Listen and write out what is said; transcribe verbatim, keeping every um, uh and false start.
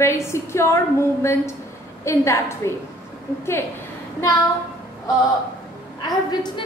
Very secure movement in that way. Okay, now uh, I have written